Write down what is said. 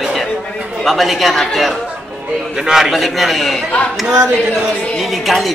Yan. Babalik yan after. January. Balik niya eh. January, January. Liligalig.